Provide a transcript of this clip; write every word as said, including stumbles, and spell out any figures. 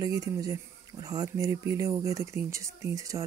लगी थी मुझे और हाथ मेरे पीले हो गए थे तीन तीन से चार।